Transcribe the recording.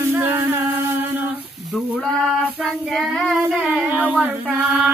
ಧೂಳ ಸಂಜೆಲೆ ಹೊರಟ.